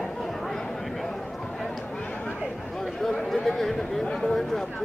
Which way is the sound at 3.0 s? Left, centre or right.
Centre.